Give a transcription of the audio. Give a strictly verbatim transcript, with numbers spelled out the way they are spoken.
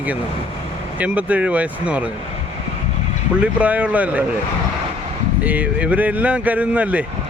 എൺപത്തേഴ് വയസ്സെന്ന് പറഞ്ഞു. പുള്ളി പ്രായമുള്ളതല്ലേ? ഈ ഇവരെല്ലാം കരുതുന്നല്ലേ?